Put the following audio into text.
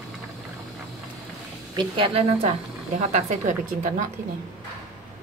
ปิดแก๊สเลยนะจ๊ะ เดี๋ยวเราตักใส่ถ้วยไปกินกันเนาะทีนี้